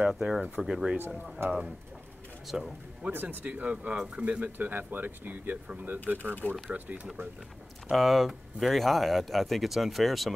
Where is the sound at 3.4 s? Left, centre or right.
Right.